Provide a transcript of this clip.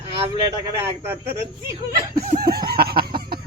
Omelette ಆ ಕಡೆ ಹಾಕ್ತಾ ಇರ್ತಾರೆ.